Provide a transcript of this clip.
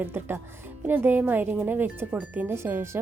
കേട്ടോ. പിന്നെ ഇതേമാതിരി ഇങ്ങനെ വെച്ച് കൊടുത്തതിന്റെ ശേഷം.